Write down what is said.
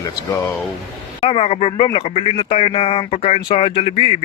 Let's go. Mga kabrum-brum, nakabili na tayo ng pagkain sa Jollibee.